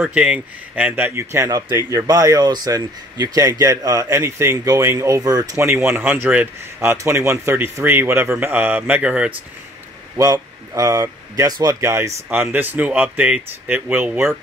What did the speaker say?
Working, and that you can't update your BIOS and you can't get anything going over 2100, 2133, whatever megahertz. Well, guess what, guys? On this new update, it will work.